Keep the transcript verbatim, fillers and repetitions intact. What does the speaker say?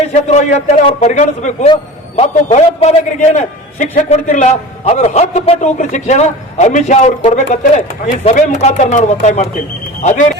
ದೇಶದ್ರೋಹಿ ಅಂತೇಳಿ ಅವ್ರು ಪರಿಗಣಿಸಬೇಕು. ಮತ್ತು ಭಯೋತ್ಪಾದಕರಿಗೆ ಏನು ಶಿಕ್ಷೆ ಕೊಡ್ತಿರಲ್ಲ, ಅದರ ಹತ್ತು ಪಟ್ಟು ಉಗ್ರ ಶಿಕ್ಷಣ ಅಮಿತ್ ಶಾ ಅವ್ರಿಗೆ ಕೊಡ್ಬೇಕಂತೇಳಿ ಈ ಸಭೆ ಮುಖಾಂತರ ನಾನು ಒತ್ತಾಯ ಮಾಡ್ತೀನಿ. ಅದೇ.